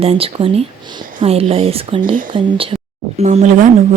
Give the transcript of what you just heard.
దంచుకొని ఆయిల్లో వేసుకోండి. కొంచెం మామూలుగా నువ్వులు.